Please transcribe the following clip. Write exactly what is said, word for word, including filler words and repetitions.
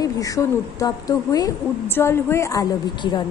ভীষণ উত্তপ্ত হয়ে উজ্জ্বল হয়ে আলো বিকিরণ।